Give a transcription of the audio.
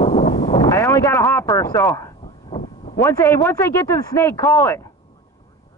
I only got a hopper, so once they get to the snake, call it.